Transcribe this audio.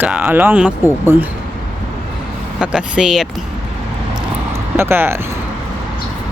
ก็เอาลองมาปลูกเบิ่ง ผักเกษตร แล้วก็